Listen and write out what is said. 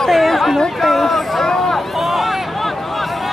Pace, no pace.